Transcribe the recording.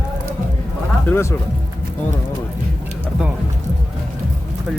Cinema ഇഷ്ടപ്പെട്ടോ? 100 100 അടുത്ത 100.